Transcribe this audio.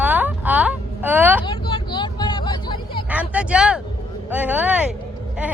આ આમ તો જો, ઓય હોય.